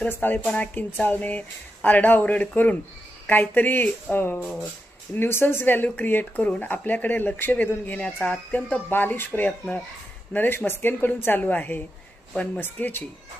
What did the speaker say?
रस्ताळेपणा, किंचाळणे, आरडाओरड करून काहीतरी nuisance value create करून आपल्याकडे लक्ष वेधून घेण्याचा अत्यंत बालिश प्रयत्न नरेश मस्केंकडून चालू आहे. पण मस्केची.